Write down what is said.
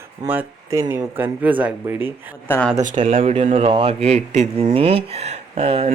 ಮತ್ತು ನೀವು ಕನ್ಫ್ಯೂಸ್ ಆಗಬೇಡಿ. ಮತ್ತು ನಾನು ಆದಷ್ಟು ಎಲ್ಲ ವೀಡಿಯೋನು ರಾ ಆಗೇ ಇಟ್ಟಿದ್ದೀನಿ.